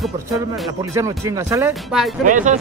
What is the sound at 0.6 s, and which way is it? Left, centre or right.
Speech, centre.